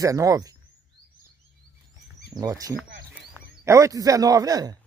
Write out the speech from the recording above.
19. Lotinho. É 8,19, né?